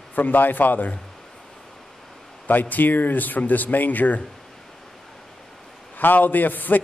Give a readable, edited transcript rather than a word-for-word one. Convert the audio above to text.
from thy Father, thy tears from this manger. How they afflict.